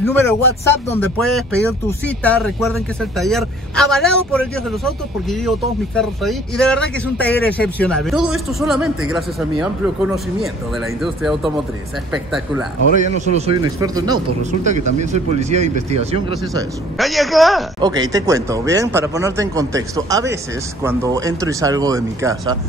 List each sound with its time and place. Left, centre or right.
0.0 s speech: centre
11.0 s speech: centre
13.2 s speech: right
14.6 s speech: right
17.0 s speech: centre
17.7 s speech: centre